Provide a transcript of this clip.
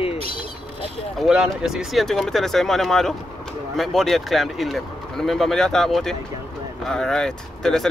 Hold on, you see the same thing I tell you say man, do? Make body head climb the hill them. You remember me talk about it? Alright. Tell you.